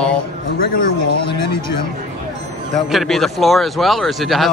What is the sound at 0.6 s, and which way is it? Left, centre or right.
Speech, left.